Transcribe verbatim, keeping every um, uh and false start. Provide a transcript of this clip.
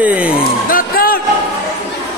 Knockout!